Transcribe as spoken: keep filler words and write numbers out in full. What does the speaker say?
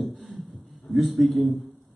You're speaking.